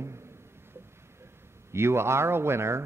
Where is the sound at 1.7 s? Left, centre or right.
Right.